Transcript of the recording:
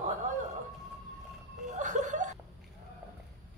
Ôi ôi.